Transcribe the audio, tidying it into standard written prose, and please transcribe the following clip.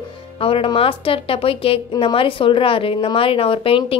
அவரோட மாஸ்டர்கிட்ட போய் இந்த மாதிரி சொல்கிறாரு, இந்த மாதிரி நான் ஒரு பெயிண்டிங்.